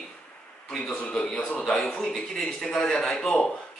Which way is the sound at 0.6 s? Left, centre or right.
Centre.